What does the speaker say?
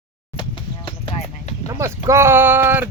मी म्हणलं काय माहिती. नमस्कार.